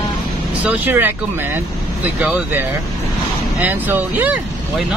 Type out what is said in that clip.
So she recommend to go there. And so yeah, why not?